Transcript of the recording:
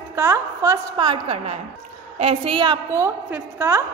का first part करना है। ऐसे ही आपको फिफ्थ का।